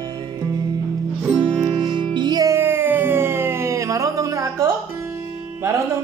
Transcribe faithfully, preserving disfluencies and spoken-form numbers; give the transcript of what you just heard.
Yay! Marunong na ako? Marunong.